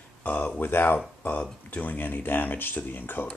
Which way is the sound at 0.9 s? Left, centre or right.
Left.